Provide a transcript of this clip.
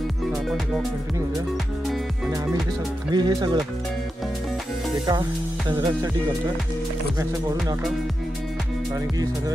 तर आपण blog continue करूया. आणि मी हे सगळं एका सनराईजसाठी करतोय. तुम्ही असं करू नका, कारण की सनराईज.